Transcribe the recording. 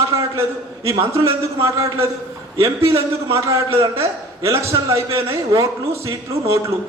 మాట్లాడట్లేదు? ఈ మంత్రులు ఎందుకు మాట్లాడట్లేదు? ఎంపీలు ఎందుకు మాట్లాడట్లేదు అంటే ఎలక్షన్లు అయిపోయినాయి, ఓట్లు, సీట్లు, నోట్లు.